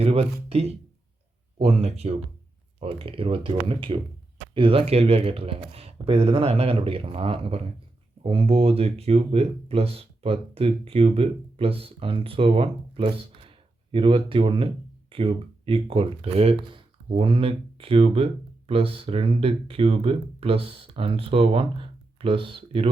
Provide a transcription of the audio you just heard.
21 cube. Okay, 21 cube. இதுதான் கேள்வியாக கேட்டிருக்காங்க. இப்போ இதில் தான் நான் என்ன கண்டுபிடிக்கிறேன்னா, இங்கே பாருங்கள், 9 cube plus 10 cube plus and so on plus 21 cube equal to 1 cube plus 2 cube plus and so on plus.